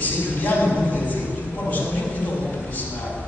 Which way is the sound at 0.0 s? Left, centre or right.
Left.